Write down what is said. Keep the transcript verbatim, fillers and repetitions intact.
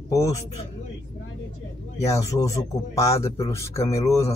Posto e as ruas ocupadas pelos camelôs.